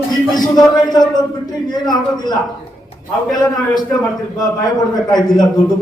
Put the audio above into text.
BP sugar ಬಂದ್ಬಿಟ್ರೆ ಇನ್ನೇನು ಆಗೋದಿಲ್ಲ. ಅವಕ್ಕೆಲ್ಲ ನಾವು ಯೋಚನೆ ಮಾಡ್ತೀವಿ, ಭಯ ಪಡ್ಬೇಕಾಯ್ತಿಲ್ಲ ದುಡ್ಡು.